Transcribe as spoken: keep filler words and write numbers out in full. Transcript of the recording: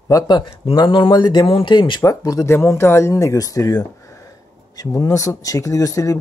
Bak bak, bunlar normalde demonteymiş bak. Burada demonte halini de gösteriyor. Şimdi bunu nasıl şekilde gösteriliyor?